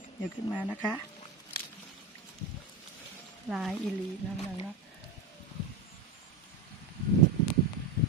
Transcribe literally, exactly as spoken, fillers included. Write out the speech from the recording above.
เดี๋ยวขึ้นมานะคะ หลายอีหลีนะพี่น้องเนาะ